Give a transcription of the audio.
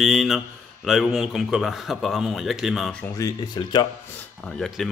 Là, il vous montre comme quoi, apparemment, il n'y a que les mains à changer, et c'est le cas. Il n'y a que les